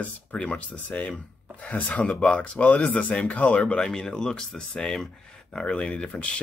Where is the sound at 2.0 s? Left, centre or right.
Centre.